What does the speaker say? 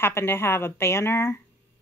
Happen to have a banner.